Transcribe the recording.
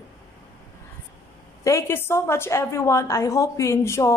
Thank you so much, everyone. I hope you enjoy.